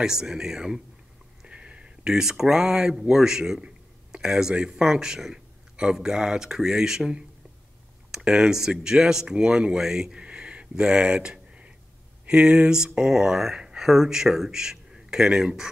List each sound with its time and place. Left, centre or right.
0.0 s speech: centre
1.5 s speech: right
10.2 s a sound: right
12.3 s speech: centre